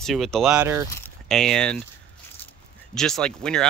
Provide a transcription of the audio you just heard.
To with the ladder, and just like when you're